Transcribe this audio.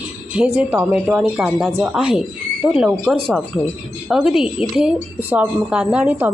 हे जे टोमॅटो आणि कांदा जो आहे तो लवकर सॉफ्ट होईल. अगदी इथे सॉफ्ट कांदा आणि.